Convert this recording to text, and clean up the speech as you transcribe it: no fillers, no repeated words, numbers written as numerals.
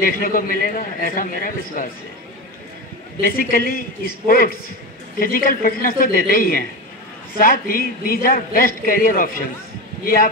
देखने को मिलेगा, ऐसा मेरा विश्वास है। Basically sports physical fitness तो देते ही हैं, साथ ही these are best career options. ये आप।